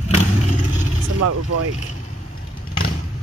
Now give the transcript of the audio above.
It's a motorbike.